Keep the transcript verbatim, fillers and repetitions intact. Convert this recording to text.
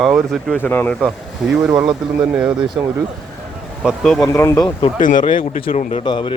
ആ ഒരു സിറ്റുവേഷനാണ് കേട്ടോ. ഈ ഒരു വള്ളത്തിലും തന്നെ ഏകദേശം ഒരു പത്തോ പന്ത്രണ്ടോ തൊട്ടി നിറയെ കുട്ടിച്ചൂരുണ്ട് കേട്ടോ. അവർ.